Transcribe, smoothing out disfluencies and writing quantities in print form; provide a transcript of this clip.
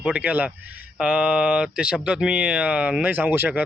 Support केला, ते शब्दात मी नाही सांगू शकत.